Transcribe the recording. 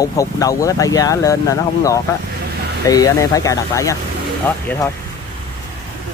Hụt đầu của cái tay ga lên là nó không ngọt á, thì anh em phải cài đặt lại nha. Đó, vậy thôi.